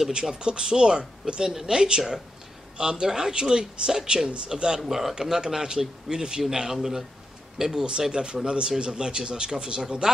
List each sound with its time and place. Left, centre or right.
0.1 s speech: right
8.1 s speech: right